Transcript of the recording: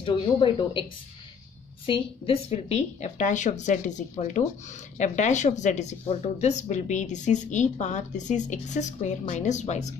Dou u by dou x. See, this will be f dash of z is equal to, f dash of z is equal to, this will be, this is e power, this is x square minus y square.